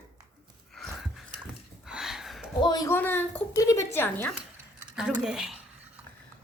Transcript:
이거는 코끼리 배지 아니야? 그러게.